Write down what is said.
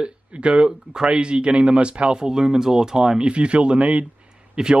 go crazy getting the most powerful lumens all the time. If you feel the need, if you're